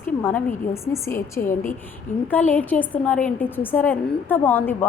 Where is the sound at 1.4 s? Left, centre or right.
Left.